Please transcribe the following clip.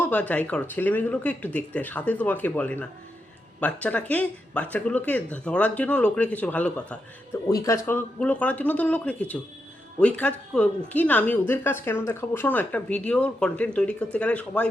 বা যাই করো, ছেলে মেয়েগুলোকে একটু দেখতে হয়, সাথে তোমাকে বলে না। বাচ্চাগুলোকে ধরার জন্য লোক রেখেছো, ভালো কথা, তো ওই কাজগুলো করার জন্য তো লোক রেখেছো। ওই কাজ কি না, আমি ওদের কাজ কেন দেখাবো? শোনো, একটা ভিডিওর কন্টেন্ট তৈরি করতে গেলে সবাই।